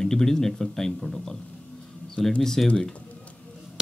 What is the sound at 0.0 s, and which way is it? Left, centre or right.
Speech, centre.